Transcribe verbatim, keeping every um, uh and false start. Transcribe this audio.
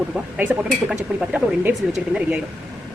போட்டுருக்கோம். ரைஸை போட்டு உப்பு செக் பண்ணி பார்த்துட்டு அப்புறம் ரெண்டே விசில் வச்சிருந்தீங்கன்னா ரெடி ஆயிடும்.